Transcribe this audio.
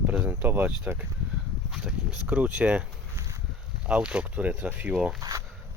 Prezentować tak w takim skrócie auto, które trafiło.